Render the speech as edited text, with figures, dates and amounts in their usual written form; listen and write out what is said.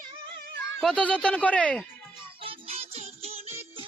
কত যতন করে।